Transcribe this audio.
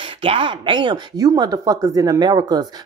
God damn, you motherfuckers in America's.